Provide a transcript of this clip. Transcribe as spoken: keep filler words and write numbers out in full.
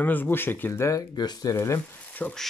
Bu şekilde gösterelim. Çok.